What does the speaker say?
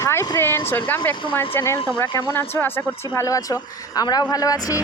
Hi friends, welcome back to my channel. তোমরা কেমন আছো? আশা করছি ভালো আছো। আমরাও ভালো আছি।